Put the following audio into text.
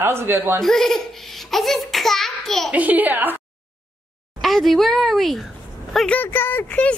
That was a good one. I just cracked it. Yeah. Adley, where are we? We're gonna go to